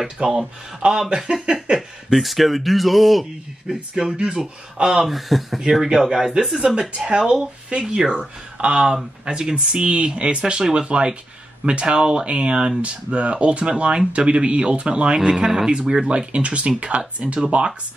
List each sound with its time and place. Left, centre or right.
0.0 s speech: centre
0.8 s speech: right
1.8 s speech: centre
4.0 s speech: centre
5.0 s speech: centre
5.7 s speech: centre
7.8 s speech: centre
8.5 s speech: right
15.1 s speech: centre